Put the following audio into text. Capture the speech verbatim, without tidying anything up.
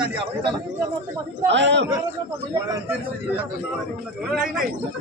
नाही नाही.